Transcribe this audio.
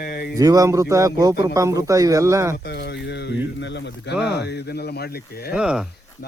ಜೀವಾಮೃತ, ಗೋಕೃಪಾಮೃತ ಇವೆಲ್ಲ. ಮತ್ತೆ ಇದನ್ನೆಲ್ಲ ಮತ್ತೆ ಘನ ಇದನ್ನೆಲ್ಲ ಮಾಡ್ಲಿಕ್ಕೆ.